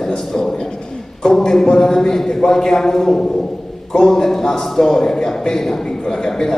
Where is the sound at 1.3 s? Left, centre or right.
Centre.